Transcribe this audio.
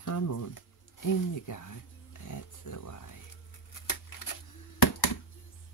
Come on, in you go. That's the way.